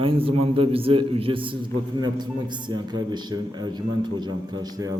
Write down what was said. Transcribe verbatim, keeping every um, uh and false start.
Aynı zamanda bize ücretsiz bakım yaptırmak isteyen kardeşlerim Ercüment Hocam karşıda.